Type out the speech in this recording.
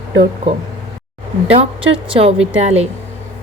.com. Doctor Cho Vitale.